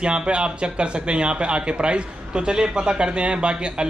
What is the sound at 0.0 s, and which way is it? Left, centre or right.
Speech, right.